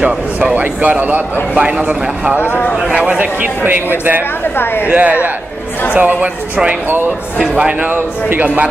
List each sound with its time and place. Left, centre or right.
0.0 s a man's voice: right
2.3 s speech: left
2.9 s speech: right
3.6 s a man's voice: right
4.6 s speech: left
4.8 s speech: right
7.8 s speech: right